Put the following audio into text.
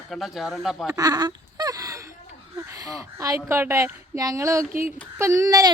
ചേരണ്ട പാറ്റ. ആയിക്കോട്ടെ, ഞങ്ങൾ നോക്കി ഇപ്പം ഇന്നലെ.